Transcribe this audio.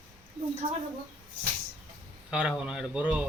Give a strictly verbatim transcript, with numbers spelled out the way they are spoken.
খাবার হবো। খাওয়া রাখবো না, এটা বড়।